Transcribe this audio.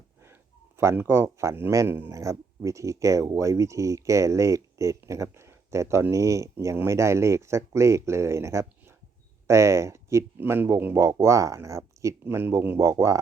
ฝันก็ฝันแม่นนะครับ วิธีแก้หวยวิธีแก้เลขเด็ดนะครับ แต่ตอนนี้ยังไม่ได้เลขสักเลขเลยนะครับ แต่จิตมันบ่งบอกว่านะครับ จิตมันบ่งบอกว่า